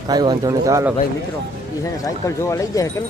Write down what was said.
કાંઈ વાંધો નહીં. તો હાલો ભાઈ મિત્રો, એ છે ને સાયકલ જોવા લઈ જાય કેમ.